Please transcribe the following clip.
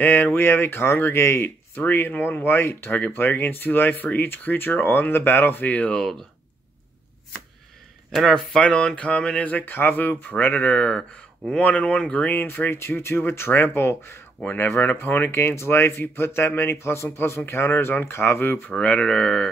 And we have a Congregate, 3 and 1 white. Target player gains 2 life for each creature on the battlefield. And our final uncommon is a Kavu Predator. 1 and 1 green for a 2/2 with trample. Whenever an opponent gains life, you put that many +1/+1 counters on Kavu Predator.